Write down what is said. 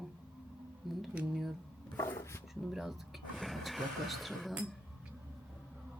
Bunu da bilmiyorum. Şunu birazcık daha yaklaştıralım.